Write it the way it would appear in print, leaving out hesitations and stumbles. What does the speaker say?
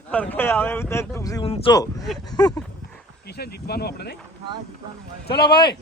હરખાઈ આવે એવું તે તું ઊંચો. કિશન જીતવાનું આપણે નહીં. ચલો ભાઈ.